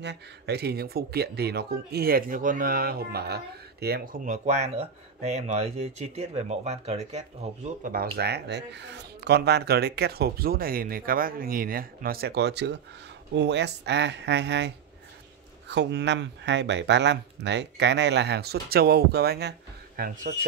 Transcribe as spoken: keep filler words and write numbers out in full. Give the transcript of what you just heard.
Nhé. Đấy thì những phụ kiện thì nó cũng y hệt như con uh, hộp mở, thì em cũng không nói qua nữa. Đây em nói chi tiết về mẫu van cricket hộp rút và báo giá. Đấy, con van cricket hộp rút này thì, thì các bác nhìn nhé, nó sẽ có chữ u ét a hai hai không năm hai bảy ba lăm. Đấy, cái này là hàng xuất châu Âu các bác nhé, hàng xuất.